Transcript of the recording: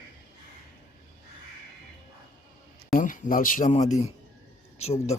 লাল শিরা মাদি, চোখ।